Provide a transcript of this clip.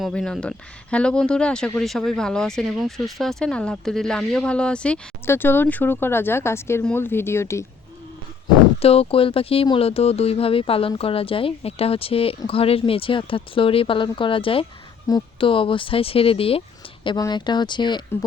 অভিনন্দন। হ্যালো বন্ধুরা, আশা করি সবাই ভালো আছেন এবং সুস্থ আছেন। আলহামদুলিল্লাহ আমিও ভালো আছি। তো চলুন শুরু করা যাক আজকের মূল ভিডিওটি। তো কোয়েল পাখি মূলত দুইভাবেই পালন করা যায়। একটা হচ্ছে ঘরের মেঝে অর্থাৎ ফ্লোরে পালন করা যায় মুক্ত অবস্থায় ছেড়ে দিয়ে, এবং একটা হচ্ছে।